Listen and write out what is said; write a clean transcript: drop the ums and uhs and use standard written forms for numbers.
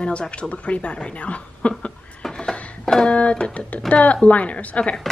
My nails actually look pretty bad right now. Liners. Okay.